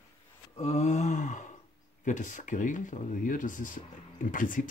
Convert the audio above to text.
Wird das geregelt. Also hier, das ist im Prinzip.